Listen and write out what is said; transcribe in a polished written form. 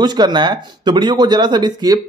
Use करना है, तो वीडियो को जरा सा भी स्किप।